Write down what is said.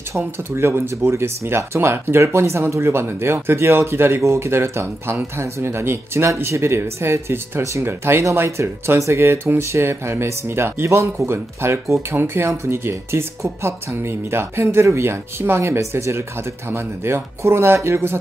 처음부터 돌려본지 모르겠습니다. 정말 한 10번 이상은 돌려봤는데요. 드디어 기다리고 기다렸던 방탄소년단이 지난 21일 새 디지털 싱글 다이너마이트를 전세계에 동시에 발매했습니다. 이번 곡은 밝고 경쾌한 분위기의 디스코팝 장르입니다. 팬들을 위한 희망의 메시지를 가득 담았는데요. 코로나19